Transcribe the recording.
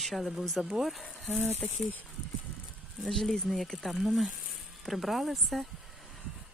Ще був забор такий желізний, як і там. Ну, ми прибрали все.